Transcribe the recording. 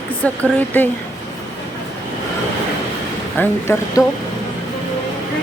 Закритий. Інтертоп.